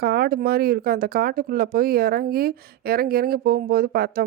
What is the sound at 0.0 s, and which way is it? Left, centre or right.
A woman's voice, right.